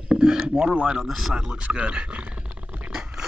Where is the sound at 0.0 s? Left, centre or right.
Right.